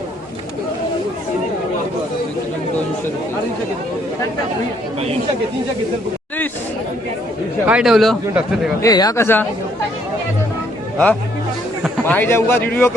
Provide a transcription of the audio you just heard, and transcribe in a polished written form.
200 रुपये. काय ठेवलं? ए, ह्या कसा? हा, माझ्या उगा व्हिडिओ.